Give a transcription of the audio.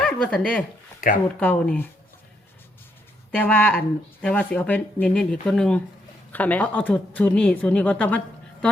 ดว่าสันเด้ ครับ สูตรเก่านี่ แต่ว่าสิเอาไปเน้นๆอีกตัวหนึ่ง ค่ะแม่ เอาสูตรนี้ก็ต้องมาตอ